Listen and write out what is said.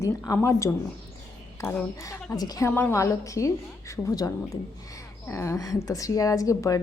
দিন আমার জন্য, কারণ আজকে আমার মা লক্ষ্মীর শুভ জন্মদিন। তো শ্রিয়ার আজকে।